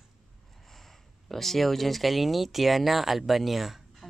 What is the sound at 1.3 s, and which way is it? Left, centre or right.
Speech, centre.